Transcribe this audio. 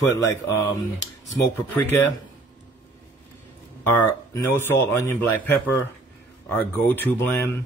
Put like smoked paprika, our no salt onion black pepper, our go-to blend.